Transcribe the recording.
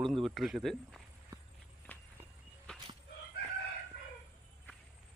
உளுந்து விட்டுருக்குது.